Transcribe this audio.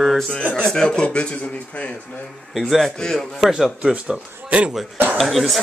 I still put bitches in these pants, man. Exactly. Still, man. Fresh out thrift store. Anyway.